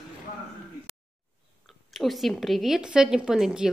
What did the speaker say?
Усім привіт! Сьогодні понеділок.